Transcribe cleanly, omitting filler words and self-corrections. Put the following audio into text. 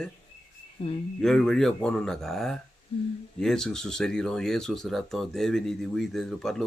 7 வழியாக போகணுன்னாக்கா இயேசு கிறிஸ்து சரீரம், இயேசு கிறிஸ்து ரத்தம், தேவநீதி, உயிர், பரலோக.